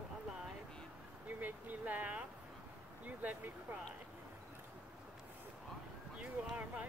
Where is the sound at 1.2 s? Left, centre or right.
Right.